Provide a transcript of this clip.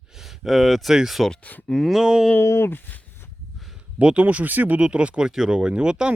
Цей сорт. Ну, бо тому що всі будуть розквартировані. От там.